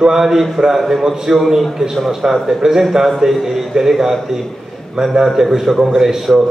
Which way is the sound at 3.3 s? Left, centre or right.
Centre.